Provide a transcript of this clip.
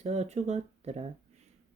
죽었더라.